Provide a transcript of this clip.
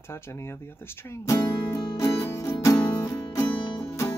Touch any of the other strings.